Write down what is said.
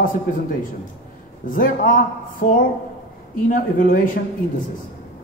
Representation. There are four inner evaluation indices.